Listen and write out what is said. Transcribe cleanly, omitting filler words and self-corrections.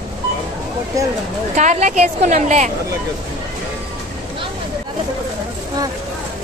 కార్లాకి వేసుకున్నాంలే.